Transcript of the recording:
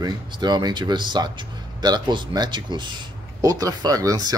Hein? Extremamente versátil. Terra Cosméticos. Outra fragrância